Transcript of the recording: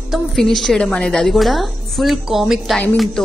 మొత్తం ఫినిష్ చేయడం అనేది, అది కూడా ఫుల్ కామిక్ టైమింగ్తో.